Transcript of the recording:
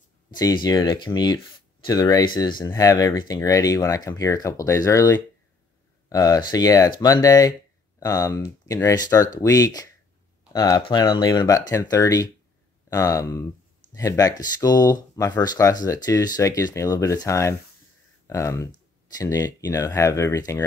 It's easier to commute to the races and have everything ready when I come here a couple days early. So yeah, it's Monday. Getting ready to start the week. I plan on leaving about 10:30. Head back to school. My first class is at 2, so that gives me a little bit of time to have everything ready.